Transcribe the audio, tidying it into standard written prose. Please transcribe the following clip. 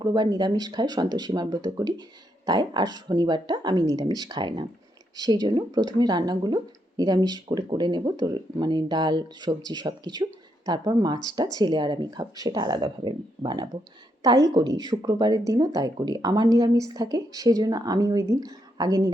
শুক্রবার নিরামিষ খাই, সন্তোষীমার ব্রত করি তাই, আর শনিবারটা আমি নিরামিষ খাই না। সেই জন্য প্রথমে রান্নাগুলো নিরামিষ করে করে নেব, তো মানে ডাল সবজি সব কিছু। তারপর মাছটা ছেলে আর আমি খাবো, সেটা আলাদাভাবে বানাবো। তাই করি, শুক্রবারের দিনও তাই করি। আমার নিরামিষ থাকে, সেই জন্য আমি ওই দিন আগে।